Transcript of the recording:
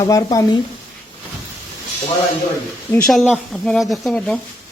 খাবার পানি ইনশাল্লাহ আপনারা দেখতে পাররা।